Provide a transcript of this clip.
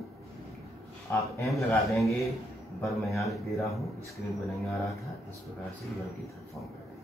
आप एम लगा देंगे, वर्ब मैं यहाँ लिख दे रहा हूँ, स्क्रीन पर नहीं आ रहा था, इस प्रकार से वर्ब की थर्ड फॉर्म कर देंगे।